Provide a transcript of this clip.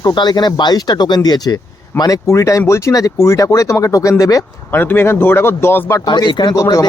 Total এখানে 22টা token দিয়েছে, মানে 20টা। আমি বলছি না যে 20টা করে তোমাকে টোকেন দেবে, মানে তুমি এখানে ধরে রাখো 10 বার তোমাকে এখানে তোমরা।